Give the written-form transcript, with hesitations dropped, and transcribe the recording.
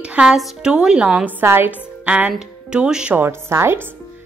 It has two long sides and two short sides.